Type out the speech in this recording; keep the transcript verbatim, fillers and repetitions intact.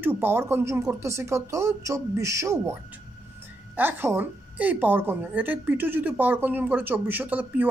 Two পাওয়ার consume করতেছে কত? চব্বিশশো ওয়াট। এখন এই পাওয়ার কনজিউম, এটা পি টু যদি পাওয়ার কনজিউম করে চব্বিশশো, তাহলে পি।